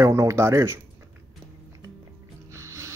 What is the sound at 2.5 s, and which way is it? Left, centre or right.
Music, centre.